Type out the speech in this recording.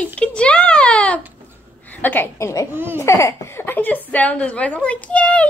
Good job. Okay, anyway. I just sound this voice. I'm like, yay!